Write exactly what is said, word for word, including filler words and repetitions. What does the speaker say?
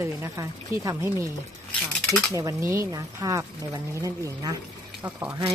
เลยนะคะ ที่ทำให้มี คลิปในวันนี้นะภาพในวันนี้นั่นเองนะก็ขอให้